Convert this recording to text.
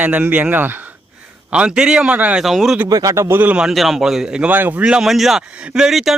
என் தம்பி எங்க அவன்? அவன் தெரிய மாட்டாங்க. அவன் உருவத்துக்கு போய் கரெக்டாக பொதுவில் மறைஞ்சிடான் போல இருக்குது. இங்கே பாருங்க, ஃபுல்லாக மஞ்சு தான். வெறித்தனம்.